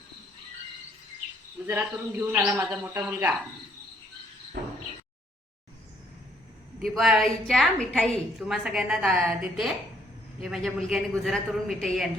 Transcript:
गुजरातवरून घेऊन आला माझा मोठा मुलगा. दिवाळीच्या मिठाई तुम्हा सगळ्यांना देते. हे माझ्या मुलग्याने गुजरातवरून मिठाई आणली.